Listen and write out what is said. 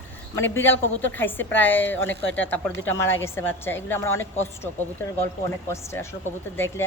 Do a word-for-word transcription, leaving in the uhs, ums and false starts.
মানে বিড়াল কবুতর খাইছে প্রায় অনেক কয়টা, তারপর দুটা মারা গেছে বাচ্চা। এগুলো আমার অনেক কষ্ট, কবুতরের গল্প অনেক কষ্টের। আসলে কবুতর দেখলে।